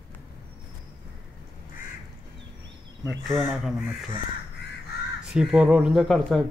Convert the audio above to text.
Metro ആണ് കാണുന്നത്. Metro seaport റോഡിന്റെ അടുത്ത.